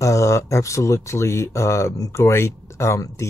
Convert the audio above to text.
Absolutely great. The